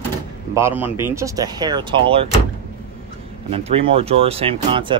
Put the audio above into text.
The bottom one being just a hair taller. And then 3 more drawers, same concept.